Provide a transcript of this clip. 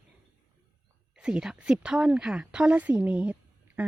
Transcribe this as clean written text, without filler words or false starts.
10 ท่อนค่ะ ท่อนละ 4 เมตร